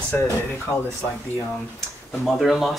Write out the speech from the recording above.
Said they call this like the mother-in-law.